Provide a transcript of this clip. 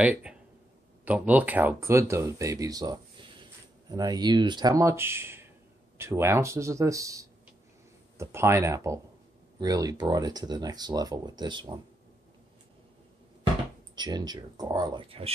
Right? Don't look how good those babies look. And I used how much? 2 ounces of this? The pineapple really brought it to the next level with this one. Ginger, garlic. I